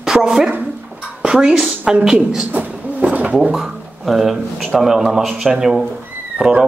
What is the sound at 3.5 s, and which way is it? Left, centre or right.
Speech, centre.